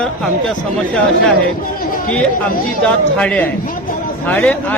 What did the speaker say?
आमच्या समस्या अशा आहेत की आमची जात झाडे आहे, झाडे.